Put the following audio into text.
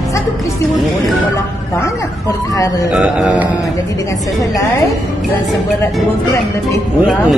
Satu peristiwa boleh olah banyak perkara. Jadi dengan sehelai dan seberat 2 gram lebih kurang.